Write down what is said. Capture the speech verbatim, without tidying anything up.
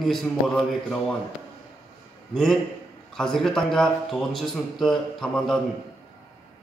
Есімім Ордабек Рауан. Мен қазіргі таңда тоғызыншы сыныпты тамамдадым.